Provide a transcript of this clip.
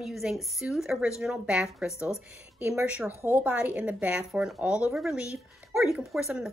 Using Soothe Original Bath Crystals. Immerse your whole body in the bath for an all-over relief, or you can pour some in the